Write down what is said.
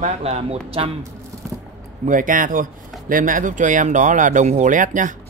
Bác là 110k thôi. Lên mã giúp cho em đó là đồng hồ led nhá.